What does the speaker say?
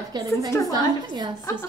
Getting things done. Yeah, sister.